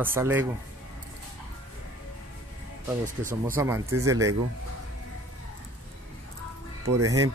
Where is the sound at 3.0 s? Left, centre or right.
Right.